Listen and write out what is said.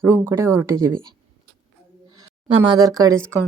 Room ಕಡೆ ಹೊರಟಿದ್ದೀವಿ. ನಮ್ಮ Aadhaar card ಇಸ್ಕೊಂಡು.